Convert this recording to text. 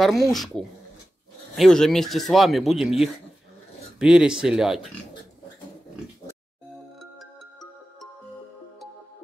Кормушку. И уже вместе с вами будем их переселять.